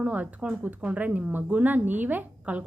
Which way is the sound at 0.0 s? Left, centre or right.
Right.